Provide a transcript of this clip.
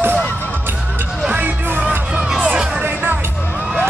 How you doing on a fucking Saturday night?